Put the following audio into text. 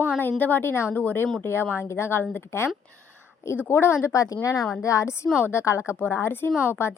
ஆனால் இந்த வாட்டி நான் வந்து ஒரே மூட்டையாக வாங்கி தான் கலந்துக்கிட்டேன். இது கூட வந்து பார்த்திங்கன்னா நான் வந்து அரிசி மாவு தான் கலக்க போகிறேன். அரிசி மாவு.